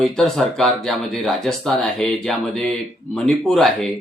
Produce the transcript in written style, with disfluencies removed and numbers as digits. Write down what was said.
इतर सरकार, ज्यामध्ये राजस्थान आहे, ज्यामध्ये मणिपूर आहे.